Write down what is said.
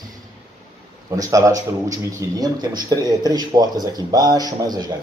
Foram instalados pelo último inquilino. Temos três portas aqui embaixo, mais as gavetas.